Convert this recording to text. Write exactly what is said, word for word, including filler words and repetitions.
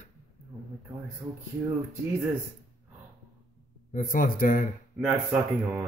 Oh my god, it's so cute. Jesus. This one's dead. Not sucking on.